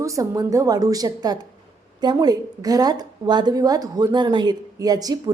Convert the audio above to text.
संबंध वाढवू शकतात. त्यामुळे घरात वादविवाद होणार नाहीत याची.